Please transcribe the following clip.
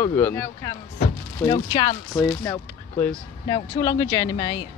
Shotgun. No chance. Please. No chance. Please. Nope. Please. No, too long a journey, mate.